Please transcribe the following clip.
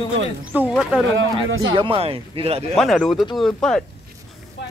Tu atas tu. Tadi ramai. Ni dah tak ada. Mana ada auto tu empat.